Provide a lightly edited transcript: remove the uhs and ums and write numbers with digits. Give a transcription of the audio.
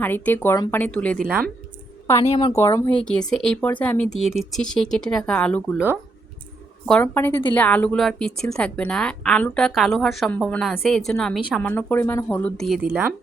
হাঁড়িতে গরম পানি তুলে দিলাম। পানি আমার গরম হয়ে গিয়েছে। এই পর্যায়ে আমি দিয়ে দিচ্ছি সেই কেটে রাখা আলুগুলো। গরম পানিতে দিলে আলুগুলো আর পিচ্ছিল থাকবে না, আলুটা কালো হওয়ার সম্ভাবনা আছে, এর জন্য আমি সামান্য পরিমাণ হলুদ দিয়ে দিলাম।